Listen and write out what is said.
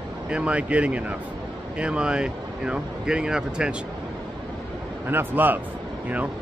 Am I getting enough? Am I, you know, getting enough attention? Enough love, you know?